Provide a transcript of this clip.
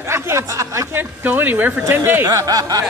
I can't go anywhere for 10 days.